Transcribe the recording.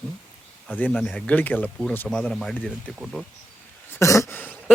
ಅದೇ ನನ್ನ ಹೆಗ್ಗಳಿಕೆ ಅಲ್ಲ, ಪೂರ್ಣ ಸಮಾಧಾನ ಮಾಡಿದ್ದೀನಿ ಅಂತ ತಿಳ್ಕೊಂಡು.